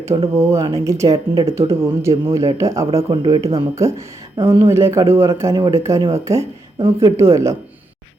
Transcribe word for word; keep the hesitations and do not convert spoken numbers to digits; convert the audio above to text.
എടുത്തുകൊണ്ട് പോവുകയാണെങ്കിൽ ചേട്ടന്റെ അടുത്തോട്ട് പോകും ജമ്മുവിലോട്ട്. അവിടെ കൊണ്ടുപോയിട്ട് നമുക്ക് ഒന്നുമില്ല, കടുക് വറക്കാനും എടുക്കാനും ഒക്കെ നമുക്ക് കിട്ടുമല്ലോ.